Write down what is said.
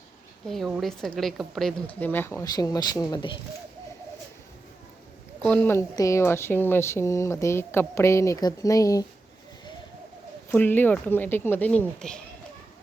हे एवढे सगळे कपडे धुतले म्या वॉशिंग मशीनमध्ये. कोण म्हणते वॉशिंग मशीनमध्ये कपडे निघत नाही? फुल्ली ऑटोमॅटिकमध्ये निघते.